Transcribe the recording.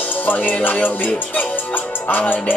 Fucking on your bitch. On her.